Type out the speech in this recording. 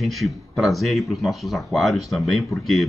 Gente trazer aí para os nossos aquários também, porque